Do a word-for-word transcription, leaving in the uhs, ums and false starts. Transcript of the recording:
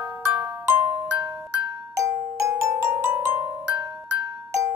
(no speech)